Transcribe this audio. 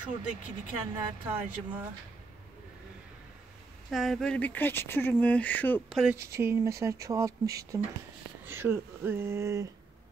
Şuradaki dikenler tacımı. Yani böyle birkaç türümü, şu para çiçeğini mesela çoğaltmıştım. Şu.